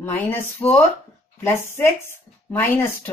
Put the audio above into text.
minus 4 plus 6 minus 12.